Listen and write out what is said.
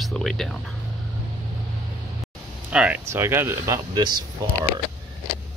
The way down. Alright, so I got it about this far.